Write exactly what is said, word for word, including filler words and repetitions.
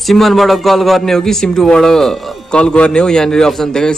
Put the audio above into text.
SIM वानबाट कल गर्ने हो कि सिम टूबाट कल गर्ने हो, यहाँनिर अप्सन देखाइ।